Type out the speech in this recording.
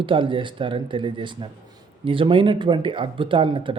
అద్భుతాలు చేస్తారని తెలియజేసినారు. నిజమైనటువంటి అద్భుతాలను అతడు.